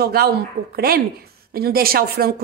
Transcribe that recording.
Jogar o creme e não deixar o frango.